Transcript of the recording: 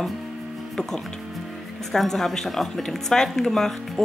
bekommt. Das Ganze habe ich dann auch mit dem zweiten gemacht.